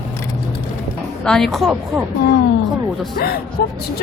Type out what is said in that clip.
아니, 컵. 컵을 오졌어. 컵 진짜.